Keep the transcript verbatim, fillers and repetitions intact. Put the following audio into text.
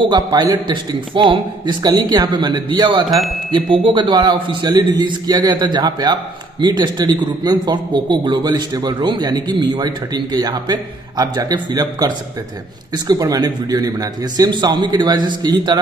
का pilot testing form, जिसका link यहाँ पे मैंने दिया हुआ था, ये पोको के द्वारा ऑफिशियली रिलीज किया गया था, जहां पे आप Mi tester recruitment for Poco global stable ROM यानी कि M I thirteen के यहाँ पे आप जाके फिलअप कर सकते थे। इसके ऊपर मैंने वीडियो नहीं बनाई थी। सेम शाओमी के डिवाइसेस की ही तरह।